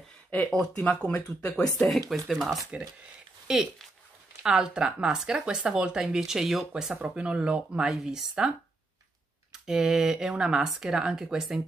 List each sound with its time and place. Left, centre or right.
0.3 s speech: centre
1.6 s speech: centre
4.4 s speech: centre